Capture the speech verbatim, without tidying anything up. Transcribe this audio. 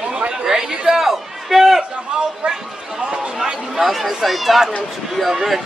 There you go. Step. The whole practice, the whole ninety I was gonna say Tottenham should be over there.